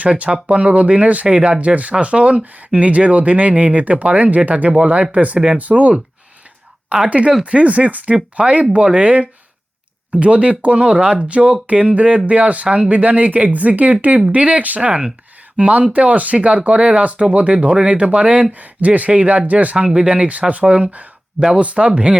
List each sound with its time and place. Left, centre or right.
0.0 s speech: right
6.9 s speech: right
12.6 s speech: right
12.9 s speech: right
19.7 s speech: right
20.9 s a sound: right
21.5 s speech: right